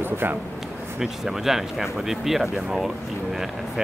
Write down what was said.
Questo campo. Noi ci siamo già nel campo dei PIR, abbiamo in